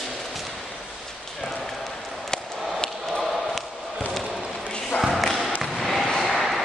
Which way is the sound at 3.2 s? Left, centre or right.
Centre.